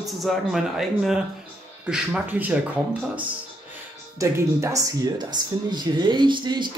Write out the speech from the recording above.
Sozusagen mein eigener geschmacklicher Kompass. Dagegen das hier, das finde ich richtig